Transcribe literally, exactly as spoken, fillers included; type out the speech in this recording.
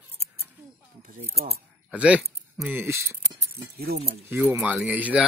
ꯐꯖꯩꯀꯣ? ꯐꯖꯩ ꯃꯤ ꯏꯁ ꯍꯤꯔꯣ ꯃꯥꯜꯂꯤ꯫ ꯍꯤꯔꯣ ꯃꯥꯜꯂꯤꯉꯩꯁꯤꯗ꯫